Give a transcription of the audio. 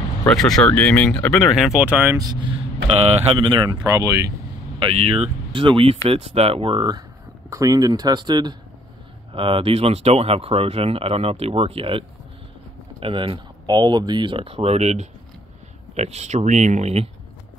RetroShark Gaming. I've been there a handful of times. Haven't been there in probably a year. These are the Wii Fits that were cleaned and tested. These ones don't have corrosion. I don't know if they work yet. And then all of these are corroded extremely.